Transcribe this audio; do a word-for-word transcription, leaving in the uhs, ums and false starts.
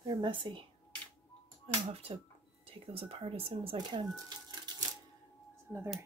They're messy. I'll have to take those apart as soon as I can. There's another.